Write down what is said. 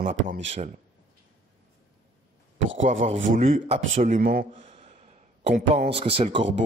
En appelant Michel? Pourquoi avoir voulu absolument qu'on pense que c'est le corbeau?